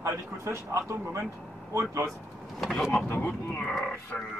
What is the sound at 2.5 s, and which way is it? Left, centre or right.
Speech, centre.